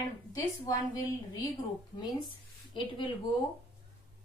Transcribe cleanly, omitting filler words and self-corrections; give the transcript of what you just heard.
And this one will regroup, means it will go.